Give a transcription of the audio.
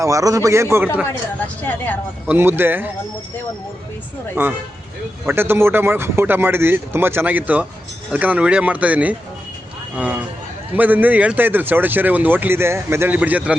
60 ರೂಪಾಯಿಗೆ ಏನು ಕೊಡ್ತಾರೆ? ಮಾಡಿದ್ರಲ್ಲ ಅಷ್ಟೇ, ಅದೇ 60. ಒಂದು ಮುದ್ದೆ. ಒಂದು ಮುದ್ದೆ, ಒಂದು ಮೂರು ಪೀಸು ರೈಸ್. ಹಾಂ, ಹೊಟ್ಟೆ ತುಂಬ ಊಟ ಮಾಡಿದ್ವಿ, ತುಂಬ ಚೆನ್ನಾಗಿತ್ತು. ಅದಕ್ಕೆ ನಾನು ವೀಡಿಯೋ ಮಾಡ್ತಾಯಿದ್ದೀನಿ. ತುಂಬ ದಿನದಿಂದ ಹೇಳ್ತಾ ಇದ್ರು, ಚೌಡೇಶ್ವರಿ ಒಂದು ಹೋಟ್ಲಿದೆ ಮೆದಳ್ಳಿ ಬ್ರಿಡ್ಜ್ ಹತ್ರ.